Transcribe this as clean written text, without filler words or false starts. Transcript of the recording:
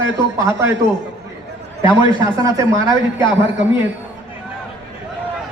येतो, पाहता येतो. त्यामुळे शासनाचे मानावे तितके आभार कमी आहेत.